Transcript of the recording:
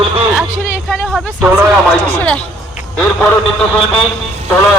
Actually এখানে হবে। এরপরে নৃত্যশিল্পী।